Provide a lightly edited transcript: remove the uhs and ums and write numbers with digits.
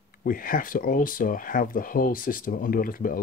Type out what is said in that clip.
We have to also have the whole system under a little bit of